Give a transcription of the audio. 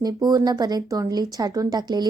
मी पूर्णपणे तोंडली छाटून टाकलेली.